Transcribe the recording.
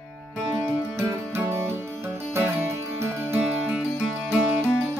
(no speech)